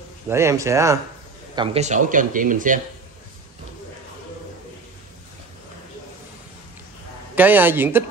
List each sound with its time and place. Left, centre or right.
0.3 s speech: centre; by 2.8 s right
7.3 s a man's voice: centre